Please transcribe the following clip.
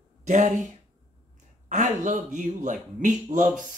Daddy, I love you like meat loves